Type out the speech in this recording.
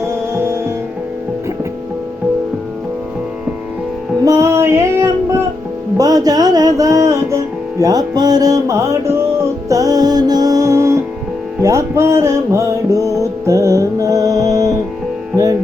ಮಾಯೆ ಎಂಬ ಬಜಾರದಾಗ ವ್ಯಾಪಾರ ಮಾಡುತ್ತಾನ, ವ್ಯಾಪಾರ ಮಾಡುತ್ತಾನ.